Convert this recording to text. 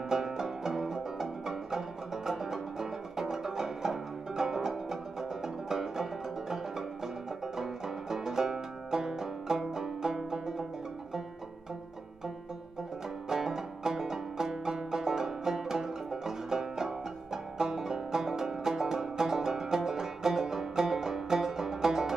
(no speech)